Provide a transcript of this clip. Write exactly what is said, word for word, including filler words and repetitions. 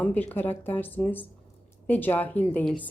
Bir karaktersiniz ve cahil değilsiniz.